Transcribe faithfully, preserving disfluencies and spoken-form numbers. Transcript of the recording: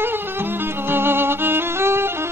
(no speech)